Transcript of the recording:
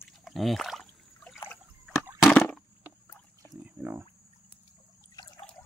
นี่ นี่พี่น้อง